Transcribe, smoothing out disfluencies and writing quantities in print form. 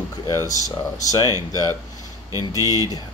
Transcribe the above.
As saying that indeed